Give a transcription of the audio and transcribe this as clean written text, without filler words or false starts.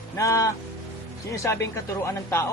Na sinasabing katuruan ng tao.